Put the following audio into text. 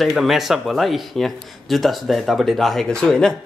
एकदम मेसअप होला। यहाँ जुत्ता सुत्ता यतापट्टि राखेको छु होइन।